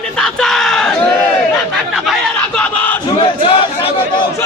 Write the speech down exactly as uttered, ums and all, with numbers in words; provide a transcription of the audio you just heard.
নেতা আছে। ভাইয়ের আগমন।